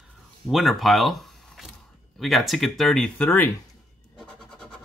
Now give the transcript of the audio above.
Winner pile. We got ticket 33.